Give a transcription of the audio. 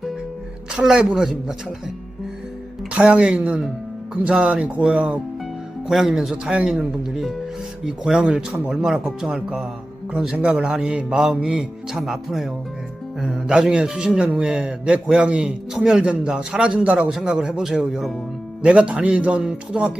찰나에 무너집니다. 찰나에. 타향에 있는 금산이 고향이면서 타향에 있는 분들이 이 고향을 참 얼마나 걱정할까 그런 생각을 하니 마음이 참 아프네요. 예. 나중에 수십 년 후에 내 고향이 소멸된다, 사라진다라고 생각을 해보세요, 여러분. 내가 다니던 초등학교